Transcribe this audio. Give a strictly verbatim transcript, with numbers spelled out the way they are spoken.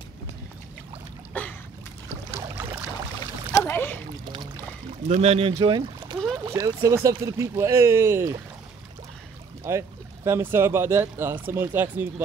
Okay. Little man, you enjoying? Mm-hmm. Say, say what's up to the people. Hey. All right, family, sorry about that. Uh, someone's asking me about.